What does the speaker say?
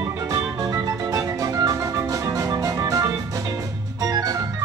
(no speech)